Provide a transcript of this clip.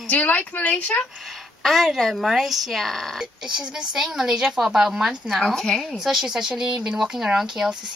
Do you like Malaysia? I love Malaysia. She's been staying in Malaysia for about a month now. Okay. So she's actually been walking around KLCC.